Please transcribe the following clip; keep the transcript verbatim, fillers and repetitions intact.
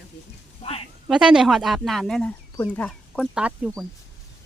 ว่าท่านได้หอดอาบน้ำเนี่ยนะพุ่นค่ะ คนตัดอยู่พุ่น